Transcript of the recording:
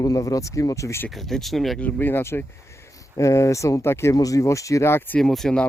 Nawrockim, oczywiście krytycznym, jak żeby inaczej, są takie możliwości reakcji emocjonalnej.